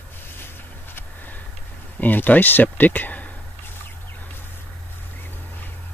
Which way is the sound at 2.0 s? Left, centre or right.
Left.